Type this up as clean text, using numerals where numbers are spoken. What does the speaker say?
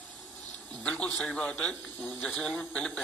बिल्कुल सही बात है। जैसे मैंने।